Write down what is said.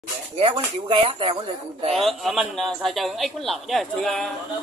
Ghé quán kiểu ghé, tèo quán kiểu tèo. Ở mình thời trường ít quýnh lộn chứ hồi xưa.